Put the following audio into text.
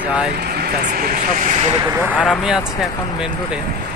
যাই, কি কাজ করি সব কিছু বলে দেবো। আর আমি আছি এখন মেন রোডে।